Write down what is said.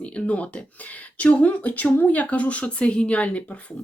Ноти. Чому я кажу, що це геніальний парфум?